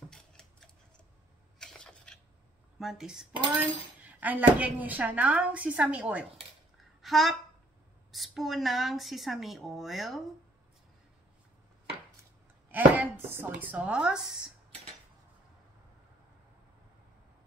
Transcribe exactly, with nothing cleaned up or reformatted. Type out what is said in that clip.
One teaspoon. And lagyan niyo siya ng sesame oil. Half spoon ng sesame oil. And soy sauce.